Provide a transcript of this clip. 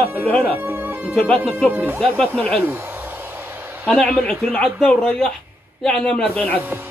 اللي هنا مش البطن السفلي، ده البطن العلوي. هنعمل 20 عدة ونريح، يعني من 40 عدة.